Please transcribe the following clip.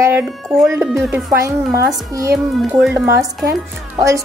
Carat gold beautifying mask, ये gold mask है और इस।